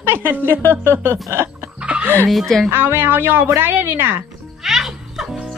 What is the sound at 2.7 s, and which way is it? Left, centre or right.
Speech, right.